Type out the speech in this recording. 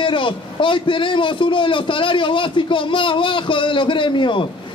Hoy tenemos uno de los salarios básicos más bajos de los gremios.